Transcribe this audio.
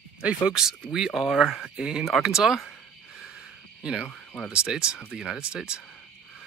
Hey folks, we are in Arkansas. You know, one of the states of the United States.